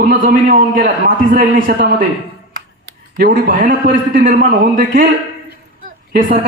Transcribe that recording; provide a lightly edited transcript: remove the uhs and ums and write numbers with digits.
पूर्ण जमिनी वाहून गेल्यात, मातीच राहिली नाही शेतामध्ये. एवढी भयानक परिस्थिती निर्माण होऊन देखील हे सरकार.